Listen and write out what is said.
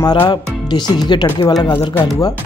हमारा देसी घी के तड़के वाला गाजर का हलवा।